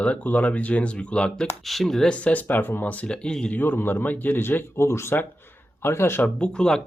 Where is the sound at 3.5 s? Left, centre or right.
Left.